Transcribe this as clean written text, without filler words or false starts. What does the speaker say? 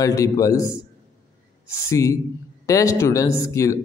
Multiples. C. Test student skill.